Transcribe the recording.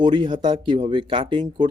পরিহাতা কীভাবে কাটিং।